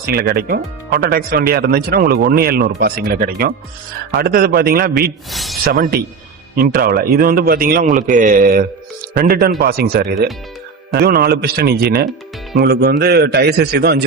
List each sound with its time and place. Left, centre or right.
0.0 s speech: right
5.3 s a sound: centre
5.6 s speech: right